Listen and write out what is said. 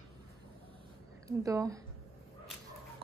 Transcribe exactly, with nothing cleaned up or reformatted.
ಇದು.